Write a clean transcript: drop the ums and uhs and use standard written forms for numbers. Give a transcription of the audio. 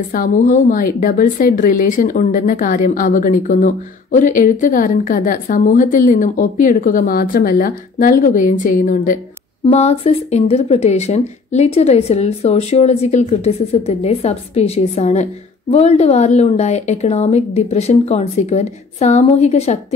സമൂഹവുമായി double side relation ഉണ്ടെന്ന കാര്യം അവഗണിക്കുന്നു. ഒരു എഴുത്തുകാരൻ കഥ സമൂഹത്തിൽ നിന്നും ഒപ്പിയെടുക്കുക മാത്രമല്ല, നൽകുകയും ചെയ്യുന്നുണ്ട്. Marxist interpretation ലിറ്ററേച്ചറിൽ sociological ക്രിറ്റിസിസത്തിന്റെ സബ്സ്പീഷീസാണ്. World വാറിലുണ്ടായ economic depression consequent സാമൂഹിക ശക്തി.